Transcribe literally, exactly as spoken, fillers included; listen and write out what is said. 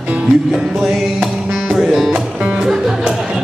You can blame bread.